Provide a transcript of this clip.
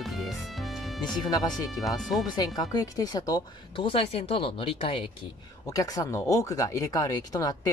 きです。西船橋駅は総武線各駅停車と東西線との乗り換え駅、お客さんの多くが入れ替わる駅となって。